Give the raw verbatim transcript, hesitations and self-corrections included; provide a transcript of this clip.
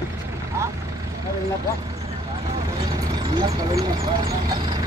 Ha? Walnut, oh. Walnut, walnut.